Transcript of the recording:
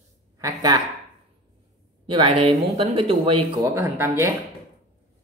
HK. Như vậy thì muốn tính cái chu vi của cái hình tam giác.